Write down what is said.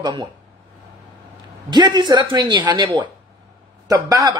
Bãmb wɛ. Jihadisã ra tõe n yẽsa neb wɛ tɩ b basba.